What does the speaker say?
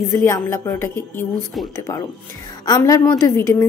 Easily আমলা পাউডারটাকে use করতে পারো। আমলার মধ্যে ভিটামিন